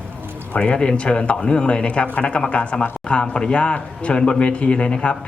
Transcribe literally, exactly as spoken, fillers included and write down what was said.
ขออนุญาตเรียนเชิญต่อเนื่องเลยนะครับ คณะกรรมการสมาคมคามขออนุญาตเชิญบนเวทีเลยนะครับ